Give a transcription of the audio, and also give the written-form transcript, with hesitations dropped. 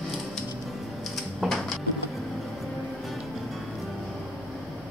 (no speech)